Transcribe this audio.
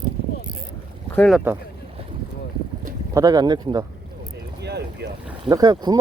큰일 났다. 바닥에 안 내킨다. 여기야, 여기야. 나 그냥 구멍.